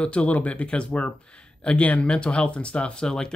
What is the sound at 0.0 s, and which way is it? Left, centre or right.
Speech, left.